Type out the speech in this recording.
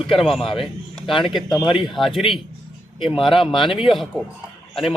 કરવામાં આવે, કારણ કે તમારી હાજરી એ મારા માનવીય હકો અને